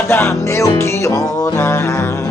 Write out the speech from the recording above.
Da Melchiona.